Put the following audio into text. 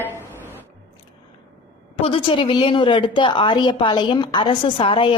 புதுச்சேரி வில்லியனூர் அடுத்த ஆரியபாளையம் அரசு சாராய